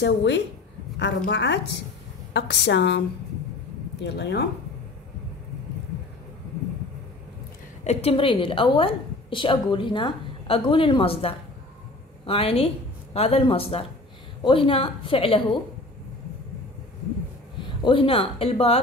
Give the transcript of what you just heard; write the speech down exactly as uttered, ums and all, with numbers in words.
نسوي أربعة أقسام. يلا يوم التمرين الأول إيش أقول هنا؟ أقول المصدر، يعني هذا المصدر، وهنا فعله، وهنا الباب.